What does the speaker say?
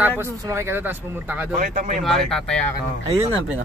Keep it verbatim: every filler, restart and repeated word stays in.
Tapos sumakay ka doon, tapos pumunta ka doon. Pakita mo yung bike. Kunwari tataya ka. Oh. Ayun na, pina.